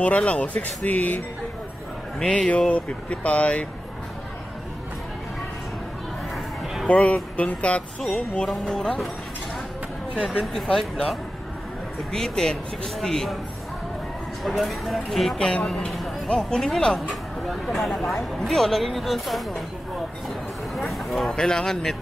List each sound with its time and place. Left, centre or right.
0.0 s speech: left
2.1 s speech: centre
6.3 s a sound: centre
6.9 s speech: left
8.5 s speech: centre
10.1 s speech: centre
10.4 s speech: centre
14.4 s speech: centre
15.3 s speech: centre
15.6 s speech: centre
20.2 s a sound: centre
21.4 s speech: centre